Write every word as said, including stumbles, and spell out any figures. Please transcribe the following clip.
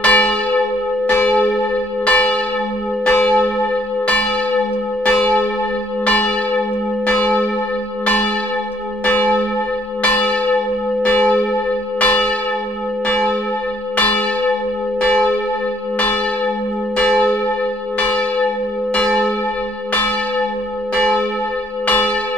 (no speech)